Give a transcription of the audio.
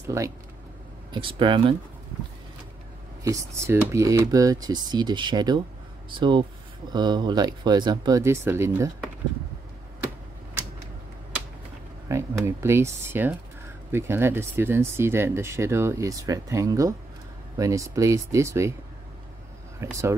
Light experiment is to be able to see the shadow. So like for example, this cylinder, right, when we place here, we can let the students see that the shadow is rectangle when it's placed this way. Right, sorry.